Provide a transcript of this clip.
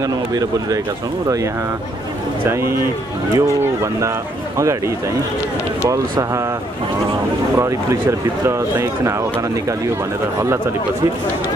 उभिएर बोलिरहेका छौँ र यहाँ चाहिँ योभन्दा अगाडि चाहिँ पल्साहा प्रहरी परिसरभित्र चाहिँ एकछिन हावाखाना निकालियो भनेर हल्ला चलेपछि।